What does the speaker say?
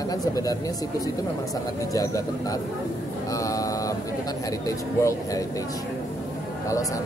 Kan sebenarnya situs itu memang sangat dijaga ketat. Itu kan heritage, world heritage. Kalau